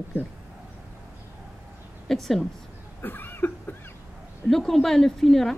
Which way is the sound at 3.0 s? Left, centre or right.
Left.